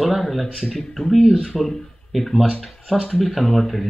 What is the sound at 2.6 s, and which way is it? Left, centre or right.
Speech, centre.